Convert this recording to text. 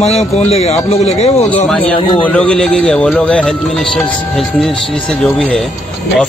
कौन ले गए? आप लोग ले गए वो? उस्मानिया को वो लोग ही लेके गए, वो लोग है हेल्थ मिनिस्ट्री से जो भी है।